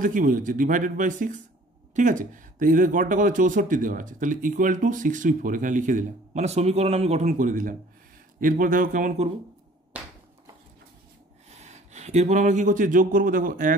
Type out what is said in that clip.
কি বোঝাচ্ছে? Divided by 6, ঠিক আছে? তো এদের গড়টা কত? 64 দেওয়া আছে, তাহলে ইকুয়াল টু 64 এখানে লিখে দিলাম, মানে সমীকরণ আমি গঠন করে দিলাম। এরপর দেখো কেমন করব। এরপর আমরা কী করছি? যোগ করবো। দেখো 1।